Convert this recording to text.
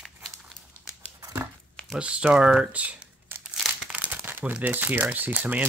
Let's start with this here. I see some